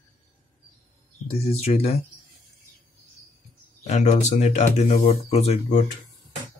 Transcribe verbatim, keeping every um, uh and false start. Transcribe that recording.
This is relay, and also need Arduino board, project board.